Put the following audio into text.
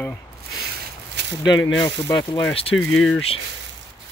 I've done it now for about the last 2 years.